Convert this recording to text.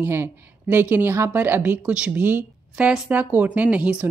हैं, लेकिन यहाँ पर अभी कुछ भी फैसला कोर्ट ने नहीं सुना।